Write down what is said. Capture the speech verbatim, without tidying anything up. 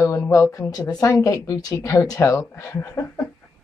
And welcome to the Sandgate Boutique Hotel.